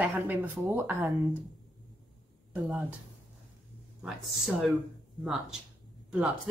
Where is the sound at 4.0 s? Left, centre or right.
Centre.